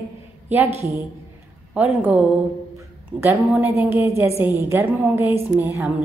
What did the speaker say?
या घी, और इनको गर्म होने देंगे। जैसे ही गर्म होंगे इसमें हम।